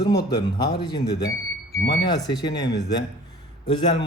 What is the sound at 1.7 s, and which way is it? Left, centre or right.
Speech, left.